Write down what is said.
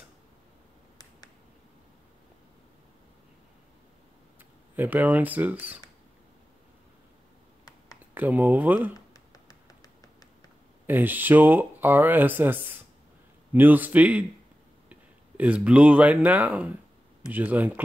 Appearances. Come over and show RSS news feed is blue right now. You just unclick.